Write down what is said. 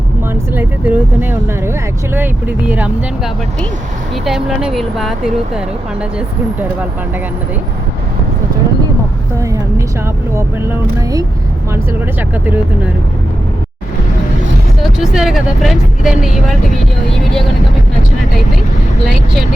మనుషులు అయితే తిరుగుతూనే ఉన్నారు. యాక్చువల్గా ఇప్పుడు ఇది రంజాన్ కాబట్టి ఈ టైంలోనే వీళ్ళు బాగా తిరుగుతారు, పండగ చేసుకుంటారు వాళ్ళ పండగ అన్నది. సో చూడండి, మొత్తం అన్ని షాపులు ఓపెన్లో ఉన్నాయి, మనుషులు కూడా చక్కగా తిరుగుతున్నారు. సో చూసారు కదా ఫ్రెండ్స్, ఇదండి ఇవాళ వీడియో. ఈ వీడియో కనుక మీకు నచ్చినట్టయితే లైక్ చేయండి.